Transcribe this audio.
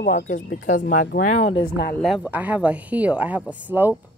Walk is because my ground is not level. I have a hill. I have a slope.